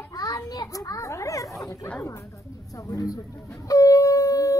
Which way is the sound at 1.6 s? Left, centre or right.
Left.